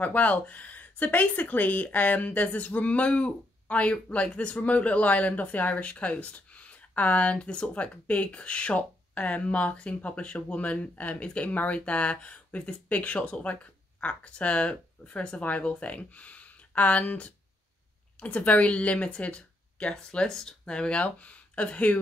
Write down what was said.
Quite well. So basically, there's this remote little island off the Irish coast, and this sort of like big shot marketing publisher woman is getting married there with this big shot sort of like actor for a survival thing. And it's a very limited guest list, there we go, of who